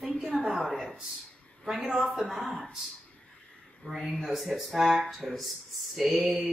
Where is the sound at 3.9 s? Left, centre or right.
Centre.